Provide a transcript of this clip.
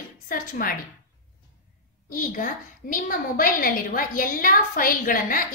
Search ಮಾಡಿ. ಈಗ ನಿಮ್ಮ ಮೊಬೈಲ್ನಲ್ಲಿರುವ ಎಲ್ಲ ಫೈಲ್ಗಳನ್ನು.